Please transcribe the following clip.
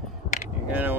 You're going to